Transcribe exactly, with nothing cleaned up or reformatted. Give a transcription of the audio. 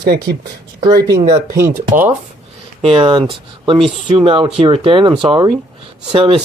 Gonna keep scraping that paint off. And let me zoom out here again, I'm sorry. Samus.